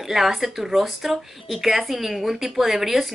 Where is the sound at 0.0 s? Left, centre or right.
Centre.